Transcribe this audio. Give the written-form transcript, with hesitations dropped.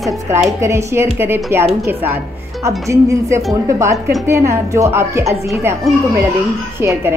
Subscribe करें, share करें प्यारों के साथ। अब जिन जिन से फ़ोन पे बात करते हैं ना, जो आपके अजीज़ हैं, उनको मेरा लिंक शेयर करें।